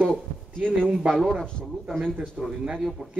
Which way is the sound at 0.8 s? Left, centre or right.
Right.